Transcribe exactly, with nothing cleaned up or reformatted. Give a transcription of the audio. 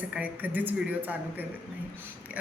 सकाळी कधीच व्हिडिओ चालू करत नाही.